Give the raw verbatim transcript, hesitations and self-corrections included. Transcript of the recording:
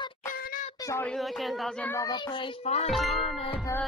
Sorry, like a thousand dollar place. Fine.